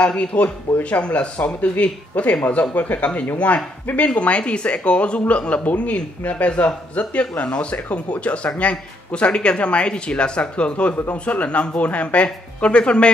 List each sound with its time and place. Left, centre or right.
0.0 s speech: left